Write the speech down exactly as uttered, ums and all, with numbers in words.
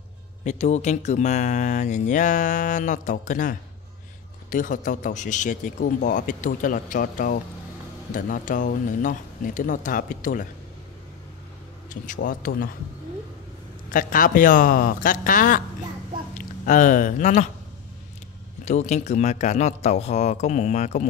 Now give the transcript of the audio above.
Mấy tu cái cứ mà nhẹ nhẹ nó tàu cái nè từ họ tàu tàu xìa xìa chỉ cũng bỏไปtu cho là cho trâu để nó trâu nữa nó nữa tôi nó thảไปtu là chẳng chúa tu nó cá cá bây giờ cá cá ờ nó nó tu cái cứ mà cả nó tàu họ có một mà có.